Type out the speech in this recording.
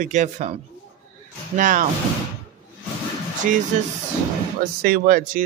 Forgive him. Now, Jesus, let's see what Jesus.